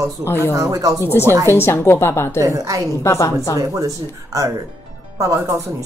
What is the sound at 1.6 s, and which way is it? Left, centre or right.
Speech, left.